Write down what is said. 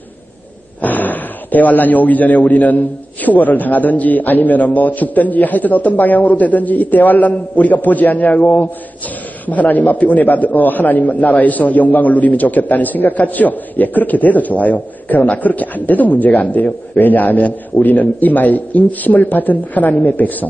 대환란이 오기 전에 우리는 휴거를 당하든지 아니면은 뭐 죽든지 하여튼 어떤 방향으로 되든지 이 대환란 우리가 보지 않냐고 참 하나님 앞에 은혜 받 하나님 나라에서 영광을 누리면 좋겠다는 생각 같죠? 예, 그렇게 돼도 좋아요. 그러나 그렇게 안 돼도 문제가 안 돼요. 왜냐하면 우리는 이마에 인침을 받은 하나님의 백성.